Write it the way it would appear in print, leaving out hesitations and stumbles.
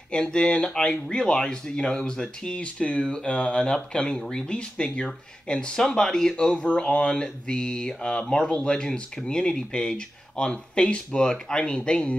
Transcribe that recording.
And then I realized that, you know, it was a tease to an upcoming release figure, and somebody over on the Marvel Legends community page on Facebook, I mean, they